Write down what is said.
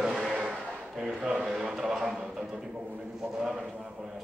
Que ellos, claro, que llevan trabajando tanto tiempo con un equipo rodado que no se van a poner.